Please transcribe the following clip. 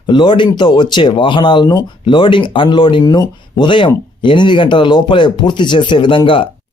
లోడింగ్తో వచ్చే వాహనాలను లోడింగ్ అన్లోడింగ్ను ఉదయం 8 గంటల లోపలే పూర్తి చేసే విధంగా.